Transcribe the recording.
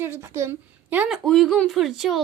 Şaşırdım. Yani uygun fırça.